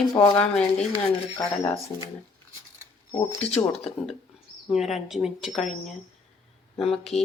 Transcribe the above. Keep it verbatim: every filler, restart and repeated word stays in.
പോകാൻ വേണ്ടി ഞാനൊരു കടലാസ് ഇങ്ങനെ ഒട്ടിച്ചു കൊടുത്തിട്ടുണ്ട്. ഇനി ഒരു അഞ്ച് മിനിറ്റ് കഴിഞ്ഞ് നമുക്ക് ഈ.